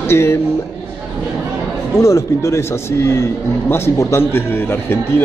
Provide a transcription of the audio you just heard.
Uno de los pintores así más importantes de la Argentina.